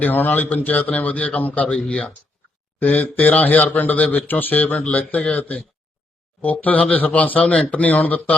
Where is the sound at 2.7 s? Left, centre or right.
Left.